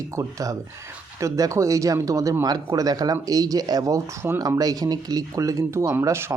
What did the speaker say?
করতে হবে। তো দেখো, এই যে আমি তোমাদের মার্ক করে দেখালাম, এই যে অ্যাবাউট ফোন, আমরা এখানে ক্লিক করলে কিন্তু আমরা।